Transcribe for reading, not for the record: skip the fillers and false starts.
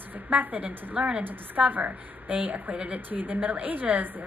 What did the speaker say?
Method and to learn and to discover. They equated it to the Middle Ages.